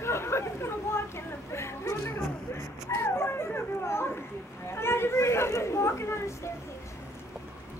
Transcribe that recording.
I'm gonna walk in the pool. Yeah, just walking on the staircase.